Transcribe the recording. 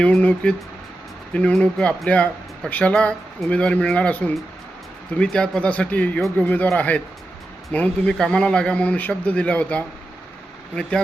निवडणूक आपल्या पक्षाला उमेदवारी मिळणार असून तुम्ही त्या पदासाठी योग्य उमेदवार आहेत, म्हणून तुम्ही कामाला लागा म्हणून शब्द दिला होता आणि त्या.